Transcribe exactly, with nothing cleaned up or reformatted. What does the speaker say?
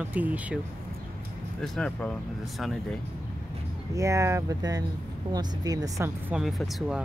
Issue. It's not a problem. It's a sunny day. Yeah, but then who wants to be in the sun performing for two hours?